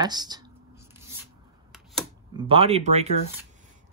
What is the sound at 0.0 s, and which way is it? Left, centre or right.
Speech, centre.